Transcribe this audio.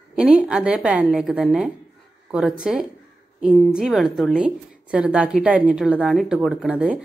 ഇനി അതേ പാനിലേക്ക് തന്നെ കുറച്ച് ഇഞ്ചി വെളുത്തുള്ളി ചെറുതാക്കിയിട്ട് അരിഞ്ഞിട്ടുള്ളതാണ് ഇട്ട് കൊടുക്കുന്നത്.